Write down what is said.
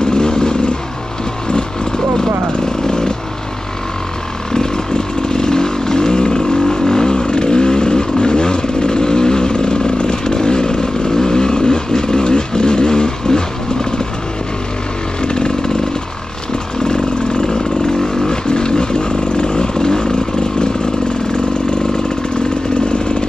Опа!